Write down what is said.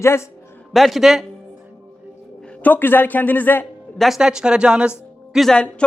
Belki de çok güzel kendinize dersler çıkaracağınız güzel, çok